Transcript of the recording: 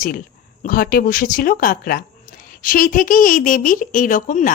ঘটে বসেছিল কাকড়া। সেই থেকেই এই দেবীর এই রকম নাম।